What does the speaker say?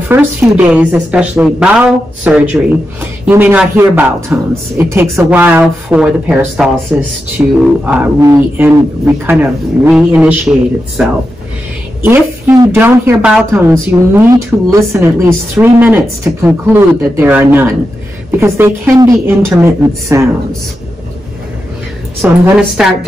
First few days, especially bowel surgery, you may not hear bowel tones. It takes a while for the peristalsis to kind of reinitiate itself. If you don't hear bowel tones, you need to listen at least 3 minutes to conclude that there are none, because they can be intermittent sounds. So I'm going to start.